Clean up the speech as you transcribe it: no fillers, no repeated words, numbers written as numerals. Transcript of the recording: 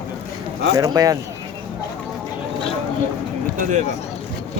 Meron pa yan.